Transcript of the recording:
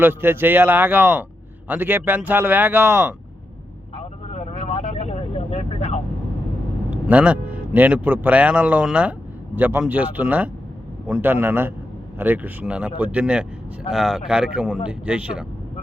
వస్తే చేయాలి ఆగం, అందుకే పెంచాలి వేగం. నాన్న నేను ఇప్పుడు ప్రయాణంలో ఉన్నా, జపం చేస్తున్నా, ఉంటాను నాన్న. హరే కృష్ణ నాన్న. పొద్దున్నే కార్యక్రమం ఉంది. జై శ్రీరామ్.